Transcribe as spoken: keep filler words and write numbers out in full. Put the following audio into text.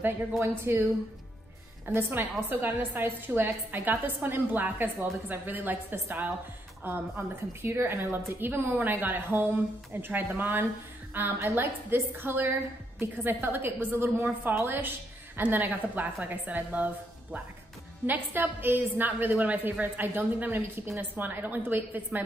Event you're going to. And this one I also got in a size two X. I got this one in black as well because I really liked the style um, on the computer, and I loved it even more when I got it home and tried them on. Um, I liked this color because I felt like it was a little more fallish, and then I got the black. Like I said, I love black. Next up is not really one of my favorites. I don't think I'm gonna be keeping this one. I don't like the way it fits my